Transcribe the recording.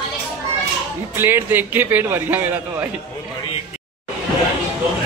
ये प्लेट देख के पेट भर गया मेरा तो भाई।